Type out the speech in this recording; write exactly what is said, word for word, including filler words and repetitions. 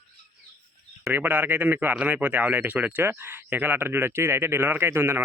రేపటి వరకు అయితే మీకు అర్థమైపోతాయి ఆవులు అయితే చూడొచ్చు. ఎక్కడ అటర్ చూడొచ్చు. ఇది అయితే డెలివరీకి అయితే ఉందన్నమాట.